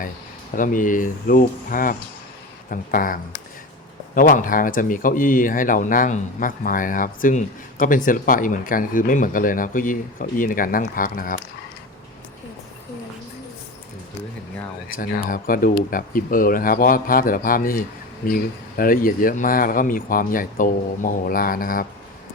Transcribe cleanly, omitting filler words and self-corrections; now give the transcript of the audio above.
แล้วก็มีรูปภาพ ต่างๆ ระหว่างทางจะมีเก้าอี้ให้เรานั่งมากมายนะครับ ซึ่งก็เป็นศิลปะอีกเหมือนกันคือไม่เหมือนกันเลยนะเก้าอี้ในการนั่งพักนะครับ เห็นพื้นเห็นเงาใช่นะครับก็ดูแบบอิ่มเอิบนะครับ เพราะว่าภาพแต่ละภาพนี่มีรายละเอียดเยอะมาก แล้วก็มีความใหญ่โตมโหฬารนะครับ